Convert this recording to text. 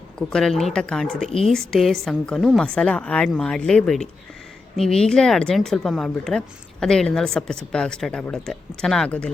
ಕುಕ್ಕರಲ್ಲಿ ನೀಟಾಗಿ ಕಾಣ್ತಿದೆ. ಈ ಸ್ಟೇಜ್ ತನಕನೂ ಮಸಾಲ ಆ್ಯಡ್ ಮಾಡಲೇಬೇಡಿ. ನೀವು ಈಗಲೇ ಅರ್ಜೆಂಟ್ ಸ್ವಲ್ಪ ಮಾಡಿಬಿಟ್ರೆ, ಅದೇ ಹೇಳಿದ್ನಲ್ಲ, ಸಪ್ಪೆ ಸಪ್ಪೆ ಆಗಿ ಸ್ಟಾರ್ಟ್ ಆಗ್ಬಿಡುತ್ತೆ, ಚೆನ್ನಾಗೋದಿಲ್ಲ.